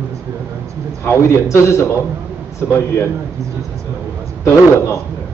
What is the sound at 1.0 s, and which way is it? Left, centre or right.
Speech, left.